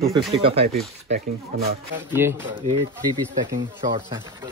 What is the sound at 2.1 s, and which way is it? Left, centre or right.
Speech, centre.